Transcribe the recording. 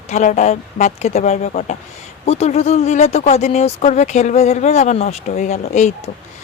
থালাটায় ভাত খেতে পারবে কটা। পুতুল টুতুল দিলে তো কদিন ইউজ করবে, খেলবে খেলবে, আবার নষ্ট হয়ে গেল, এই তো।